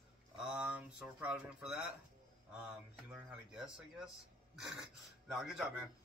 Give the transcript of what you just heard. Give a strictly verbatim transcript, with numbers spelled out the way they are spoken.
Um, so we're proud of him for that. Um, he learned how to guess, I guess. No, good job, man.